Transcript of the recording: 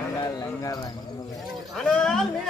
ஆனால்.